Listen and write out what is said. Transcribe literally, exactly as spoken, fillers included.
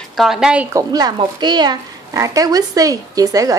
Còn đây cũng là một cái à, cái squishy chị sẽ gửi.